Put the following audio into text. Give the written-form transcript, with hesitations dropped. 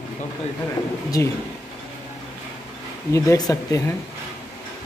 जी, ये देख सकते हैं।